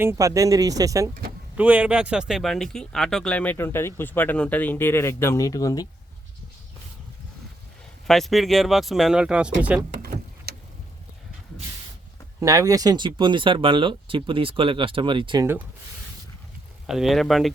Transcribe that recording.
18 registration, two air bags వస్తాయి బండికి. Auto climate ఉంటుంది, పుష్ బటన్ ఉంటుంది. ఇంటీరియర్ ఎక్దమ్ నీట్గా ఉంది. 5 speed gear box, manual transmission, navigation chip ఉంది సార్ బండిలో. చిప్ తీసుకోలే, కస్టమర్ ఇచ్చిండు. అది వేరే బండికి.